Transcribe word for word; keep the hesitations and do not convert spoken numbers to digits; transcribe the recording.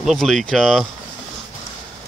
Lovely car.